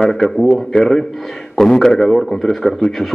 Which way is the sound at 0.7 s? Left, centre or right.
Left.